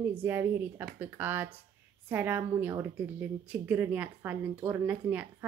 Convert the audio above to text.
እግዚአብሔር ይጠብቃት፣ ሰላሙን ያውርድልን፣ ችግርን ያጥፋልን፣ ጦርነትን ያጥፋልን።